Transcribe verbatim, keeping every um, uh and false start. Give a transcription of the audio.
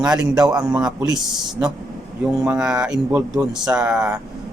Daw ang mga pulis, no? Yung mga involved doon sa.